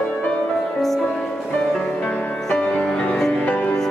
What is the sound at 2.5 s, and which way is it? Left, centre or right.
Music, centre.